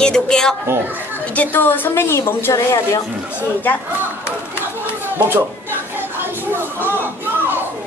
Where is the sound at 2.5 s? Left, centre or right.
Left.